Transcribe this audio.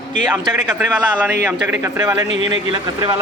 की आमच्याकडे कचरेवाला आला नाही, आमच्याकडे कचरेवाल्यांनी हे नाही केलं, कचरेवाला.